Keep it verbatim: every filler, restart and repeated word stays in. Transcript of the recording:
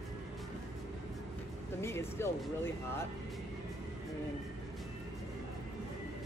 The meat is still really hot. I mean,